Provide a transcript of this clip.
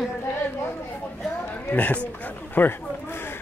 Miss. We're.